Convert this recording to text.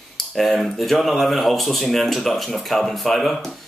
The Jordan 11 also seen the introduction of carbon fibre.